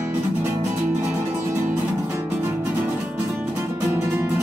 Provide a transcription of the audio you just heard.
(no speech)